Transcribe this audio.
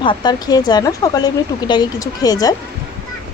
ভাত তার খেয়ে যায় না, সকালে এমনি টুকিটাকি কিছু খেয়ে যায়।